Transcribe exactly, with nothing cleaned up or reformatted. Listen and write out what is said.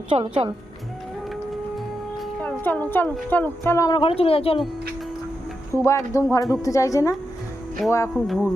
চলো চলো চলো চলো চলো চলো চলো, আমরা ঘরে চলে যাই, চলো। তুবা একদম ঘরে ঢুকতে চাইছে না, ও এখন ঘুর।